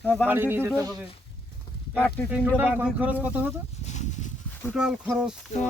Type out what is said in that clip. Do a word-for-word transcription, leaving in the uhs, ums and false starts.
বাড়ি হ্যাঁ, বালতি নিয়ে যেতে দুটো। হবে। কাঠি তিনটে বালতি টোটাল খরচ দুটো। কত হতো? টোটাল খরচ।